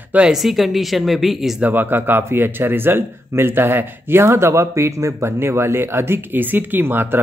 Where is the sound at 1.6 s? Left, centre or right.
Right.